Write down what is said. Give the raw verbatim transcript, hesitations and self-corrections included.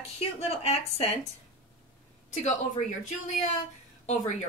Cute little accent to go over your Julia, over your